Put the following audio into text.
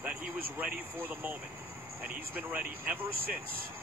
That he was ready for the moment, and he's been ready ever since.